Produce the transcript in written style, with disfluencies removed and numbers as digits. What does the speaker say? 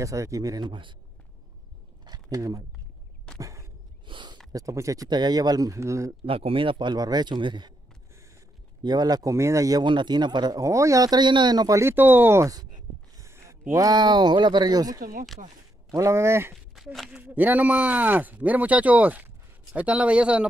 De aquí, miren nomás. Miren nomás. Esta muchachita ya lleva la comida para el barbecho, mire. Lleva la comida y lleva una tina para... ¡Oh, ya la trae llena de nopalitos! ¡Wow! Hola, perrillos. Hola, bebé. Mira nomás. Miren, muchachos. Ahí está la belleza de nopalitos.